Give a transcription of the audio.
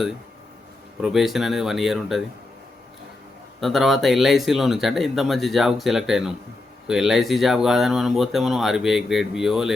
Probation అనేది 1 year ఉంటుంది. దాని తర్వాత ఎల్ఐసిలో నుంచి, అంటే ఇంత మంచి జాబ్కి సెలెక్ట్ అయినాం. So LIC job కాదని మనం పోతే మనం ఆర్బీఐ గ్రేడ్ బిఓ.